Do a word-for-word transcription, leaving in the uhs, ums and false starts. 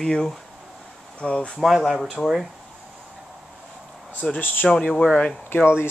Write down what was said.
View of my laboratory. So just showing you where I get all these.